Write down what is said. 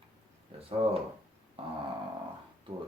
그래서 또.